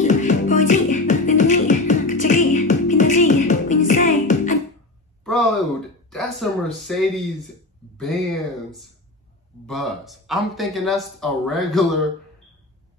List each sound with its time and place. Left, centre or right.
0.0 s music: left
5.2 s a sound: centre
6.9 s speech: centre